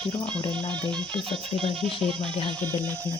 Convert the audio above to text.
ಅವರೆಲ್ಲ ದಯವಿಟ್ಟು ಸಬ್ಸ್ಕ್ರೈಬ್ ಆಗಿ, ಶೇರ್ ಮಾಡಿ, ಹಾಗೆ ಬೆಲ್ಲೈಕನ್ನ.